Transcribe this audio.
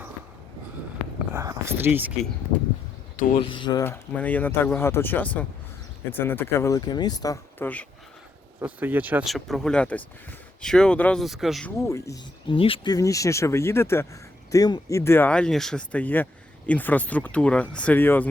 Австрійський. Тож в мене є не так багато часу, і це не таке велике місто, тож просто є час, щоб прогулятись. Що я одразу скажу, ніж північніше ви їдете, тим ідеальніше стає інфраструктура. Серйозно.